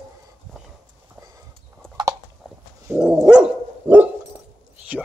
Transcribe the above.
(no speech)